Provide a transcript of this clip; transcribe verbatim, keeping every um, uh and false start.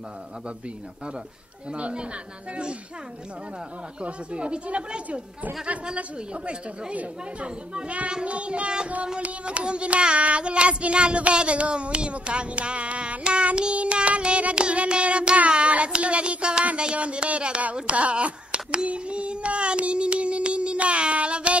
Una, una bambina, ora una, una, una cosa di... Vicino a Nannina come limo combina, con la spina allo piede come imo cammina. Nannina lera dire lera fa, la zia di comanda io lera da urta. Nina, nini nini nini na, la.